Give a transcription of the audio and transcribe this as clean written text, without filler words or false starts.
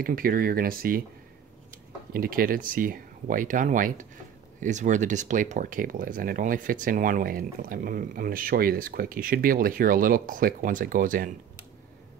The computer, you're going to see indicated, see white on white is where the DisplayPort cable is, and it only fits in one way. And I'm going to show you this quick. You should be able to hear a little click once it goes in.